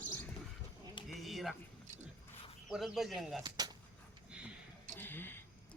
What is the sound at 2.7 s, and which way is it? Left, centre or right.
Speech, centre.